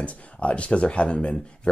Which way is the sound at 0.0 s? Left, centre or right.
Left.